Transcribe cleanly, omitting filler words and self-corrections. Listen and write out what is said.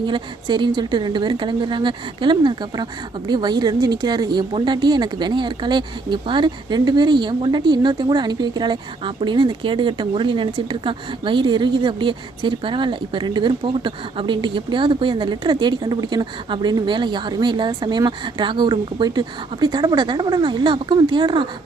சரின்னு சொல்லிட்டு ரெண்டு பேரும் கிளம்பிடுறாங்க. கிளம்புனதுக்கப்புறம் அப்படியே வயிறு எரிஞ்சு நிற்கிறாரு. என் பொண்டாட்டியே எனக்கு வினையா இருக்காளே, இங்கே பாரு ரெண்டு பேரும் என் பொண்டாட்டி இன்னொருத்தன் கூட அனுப்பி வைக்கிறாளே அப்படின்னு இந்த கேடுகட்ட முரளி நினச்சிட்டு இருக்கான். வயிறு எரியுது அப்படியே. சரி பரவாயில்ல, இப்போ ரெண்டு பேரும் போகட்டும் அப்படின்ட்டு எப்படியாவது போய் அந்த லெட்டரை தேடி கண்டுபிடிக்கணும் அப்படின்னு மேலே யாருமே இல்லாத சமயமாக ராகவ ரூமுக்கு போயிட்டு அப்படியே தடபட தடபட நான் எல்லா பக்கமும் தேடுறான்.